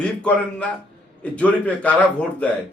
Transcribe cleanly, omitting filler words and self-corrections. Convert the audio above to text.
জরিপ করেন না? এই জরিপে কারা ভোট দেয়?